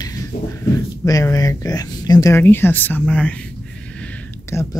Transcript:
Very, very good. And they already have summer. God bless.